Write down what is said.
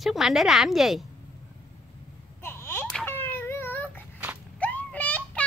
Sức mạnh để làm gì? Để.